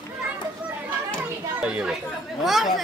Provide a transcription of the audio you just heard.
ये बताइए।